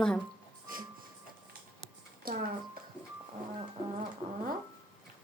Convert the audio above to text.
Ноги. Так.